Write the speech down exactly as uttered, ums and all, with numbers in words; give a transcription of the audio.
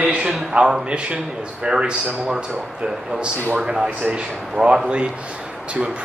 Our mission is very similar to the I L S I organization broadly, to improve.